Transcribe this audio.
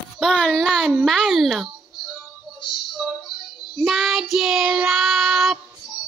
Bala mal. Nadie.